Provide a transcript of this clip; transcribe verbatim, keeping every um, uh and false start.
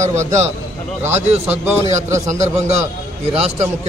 వద్ద రాజీవ్ సద్భావన యాత్ర సందర్భంగా ఈ రాష్ట్ర ముఖ్య.